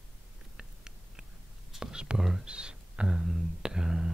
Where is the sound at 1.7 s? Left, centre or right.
Centre.